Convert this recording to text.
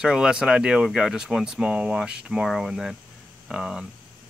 Certainly less than ideal. We've got just one small wash tomorrow, and then